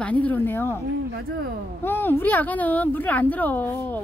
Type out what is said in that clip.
많이 들었네요. 맞아요. 우리 아가는 물을 안 들어.